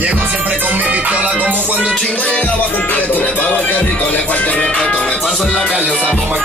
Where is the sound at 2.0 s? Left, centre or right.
Left.